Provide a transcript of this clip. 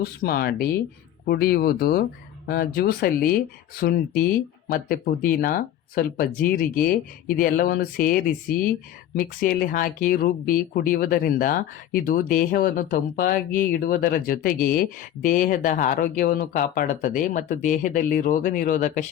Juice ಮಾಡಿ ಕುಡಿಯುವುದು. ಜ್ಯೂಸಲ್ಲಿ ಶುಂಠಿ ಮತ್ತು ಪುದೀನ, ಸ್ವಲ್ಪ ಜೀರಿಗೆ ಇದೆಲ್ಲವನ್ನು ಸೇರಿಸಿ ಮಿಕ್ಸಿಯಲ್ಲಿ ಹಾಕಿ ರುಬ್ಬಿ ಕುಡಿಯುವುದರಿಂದ ಇದು ದೇಹವನ್ನು ತಂಪಾಗಿ ಇಡುವುದರ ಜೊತೆಗೆ ದೇಹದ ಆರೋಗ್ಯವನ್ನು ಕಾಪಾಡುತ್ತದೆ ಮತ್ತು ದೇಹದಲ್ಲಿ ರೋಗ ನಿರೋಧಕ.